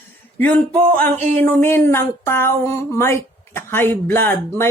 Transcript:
Yun po ang inumin ng taong may high blood, may